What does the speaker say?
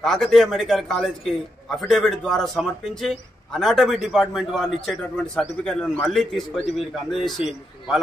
Kakatiya medical కాలేజ్కి affidavit ద్వారా సమర్పించి అనాటమీ డిపార్ట్మెంట్ వాళ్ళు ఇచ్చేటటువంటి సర్టిఫికేట్లను మళ్ళీ తీసుకొచ్చి వీరికి అందజేసి వాళ్ళ.